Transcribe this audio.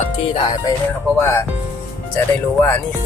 ที่ถ่ายไปนะครับ เพราะว่า จะได้รู้ว่านี่คือ